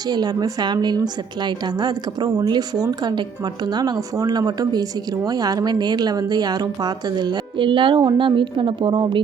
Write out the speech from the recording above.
எல்லாருமே ஃபேமிலிலும் செட்டில் ஆகிட்டாங்க. அதுக்கப்புறம் only phone contact மட்டும்தான். நாங்கள் ஃபோனில் மட்டும் பேசிக்கிடுவோம். யாருமே நேரில் வந்து யாரும் பார்த்ததில்ல. எல்லோரும் ஒன்றா மீட் பண்ண போகிறோம் அப்படின்னு.